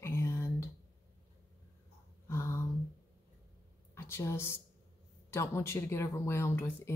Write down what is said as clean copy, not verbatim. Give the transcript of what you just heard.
And I just don't want you to get overwhelmed with